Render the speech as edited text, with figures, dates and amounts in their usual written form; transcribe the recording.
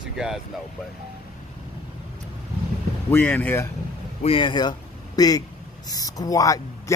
You guys know, but we in here. We in here. Big squat.